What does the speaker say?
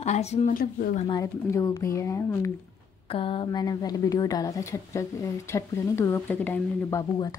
आज मतलब हमारे जो भैया हैं उनका मैंने पहले वीडियो डाला था छठ पूजा नहीं, दुर्गा पूजा के टाइम में जो बाबू हुआ था।